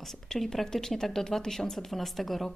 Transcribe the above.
Osób. Czyli praktycznie tak do 2012 roku.